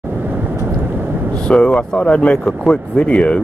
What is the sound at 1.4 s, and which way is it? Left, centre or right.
Speech, centre.